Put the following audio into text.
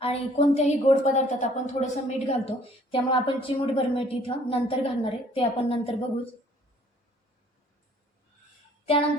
आणि कोणत्याही गोड पदार्थात आपण थोडंसं मीठ घालतो, त्यामुळे आपण चिमूटभर मीठ इथं नंतर घालणार आहे, ते आपण नंतर बघूच. त्यानंतर.